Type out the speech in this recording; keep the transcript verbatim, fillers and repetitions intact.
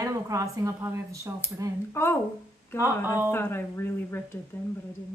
Animal Crossing, I'll probably have a show for them. Oh, God, Uh-oh. I thought I really ripped it then, but I didn't.